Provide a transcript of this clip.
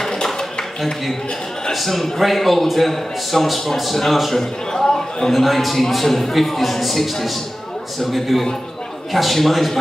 Thank you. Some great old songs from Sinatra from the 1950s and 60s. So we're going to do it. Cast Your Minds.